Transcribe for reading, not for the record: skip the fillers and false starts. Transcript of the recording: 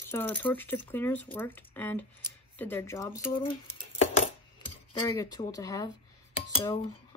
So the torch tip cleaners worked and did their jobs a little. Very good tool to have. So.